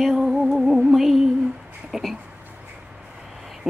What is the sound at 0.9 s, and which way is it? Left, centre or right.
Female singing, centre.